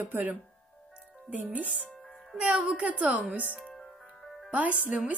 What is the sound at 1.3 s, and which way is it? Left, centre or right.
A woman's voice, right.